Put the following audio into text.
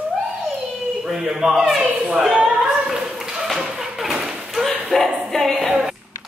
Sweet. Bring your mom some flowers. Best day ever.